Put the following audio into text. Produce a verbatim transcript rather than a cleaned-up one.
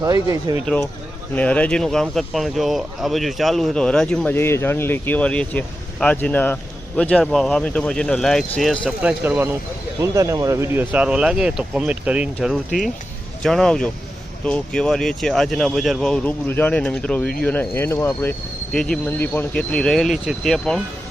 થઈ ગઈ છે મિત્રો, ને હરાજીનું કામકાજ પણ જો આ બાજુ ચાલુ છે, તો હરાજીમાં જઈએ, જાણી લઈએ કેવા રહે છે આજના બજાર ભાવ. હા મિત્રો, જેને like, share, subscribe કરવાનું ભૂલતા નહીં. અમારો વિડીયો સારો લાગે તો કમેન્ટ કરીને જરૂરથી જણાવજો. તો કેવા રહે છે આજના બજાર ભાવ, રૂબરૂ જાણીને મિત્રો, વિડીયોના એન્ડમાં આપણે તેજી મંદી પણ કેટલી રહેલી છે તે પણ.